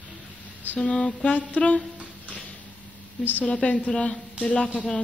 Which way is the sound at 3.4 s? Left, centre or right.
Left.